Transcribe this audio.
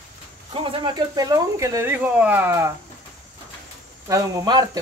¿Cómo se llama aquel pelón que le dijo a Don Omar? Te